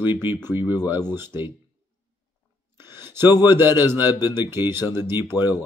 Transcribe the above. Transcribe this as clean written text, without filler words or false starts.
Sleepy pre-revival state. So far, that has not been the case on the Deepwater.